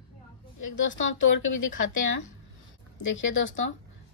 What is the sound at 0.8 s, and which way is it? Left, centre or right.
Speech, left.